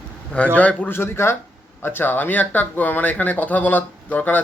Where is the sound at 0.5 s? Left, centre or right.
Left.